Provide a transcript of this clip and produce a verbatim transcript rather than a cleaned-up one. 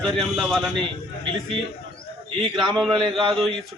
ఆధ్వర్యంలో వాళ్ళని పిలిచి ఈ గ్రామంలోనే కాదు, ఈ.